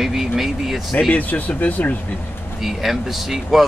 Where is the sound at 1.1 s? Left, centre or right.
Left.